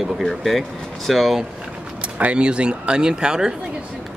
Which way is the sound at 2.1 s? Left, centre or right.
Right.